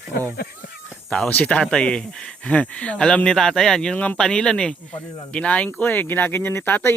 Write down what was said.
Oh. Tawa si tatay eh. Alam ni tatay yan. Yun ang panilan eh. Ang panilan. Kinain ko eh. Ginaganyan ni tatay.